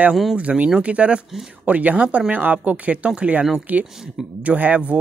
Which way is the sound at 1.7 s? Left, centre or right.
Right.